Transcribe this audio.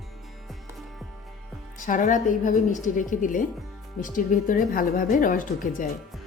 সারা রাত এইভাবে মিষ্টি রেখে দিলে মিষ্টির ভেতরে ভালোভাবে রস ঢুকে যায়।